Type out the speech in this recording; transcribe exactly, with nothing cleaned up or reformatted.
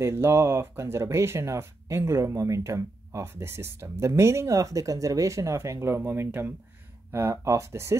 The law of conservation of angular momentum of the system. The meaning of the conservation of angular momentum uh, of the system.